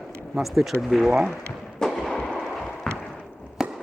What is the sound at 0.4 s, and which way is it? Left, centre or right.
Speech, centre.